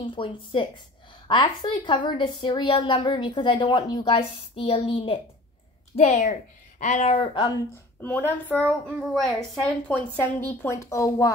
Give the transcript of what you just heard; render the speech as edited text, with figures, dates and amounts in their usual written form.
6. I actually covered the serial number because I don't want you guys stealing it. There. And our modem firmware 7.70.01.